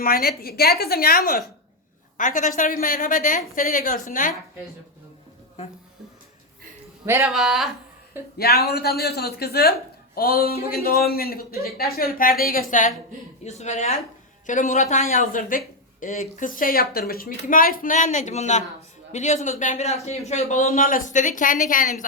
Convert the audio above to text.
Emanet. Gel kızım Yağmur. Arkadaşlar bir merhaba de. Seni de görsünler. Makyaj yapıyorum. Merhaba. Yağmur'u tanıyorsunuz kızım. Oğlumun bugün doğum gününü kutlayacaklar. Şöyle perdeyi göster Yusuf Eren. Şöyle Murathan yazdırdık. Kız şey yaptırmış. Mickey Mouse ne anneciğim bunlar? Mouse'lu. Biliyorsunuz ben biraz şeyim, şöyle balonlarla süsledik. Kendi kendimize.